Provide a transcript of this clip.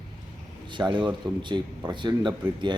शाळेवर तुमची प्रचंड प्रीती आहे.